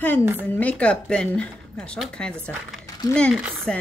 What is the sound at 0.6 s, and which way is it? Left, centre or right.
A woman's voice, left.